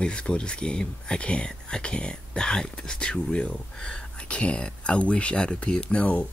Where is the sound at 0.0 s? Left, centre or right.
Centre.